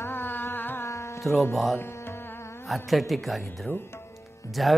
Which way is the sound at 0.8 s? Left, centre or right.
Left.